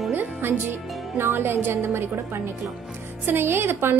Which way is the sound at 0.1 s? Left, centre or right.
Right.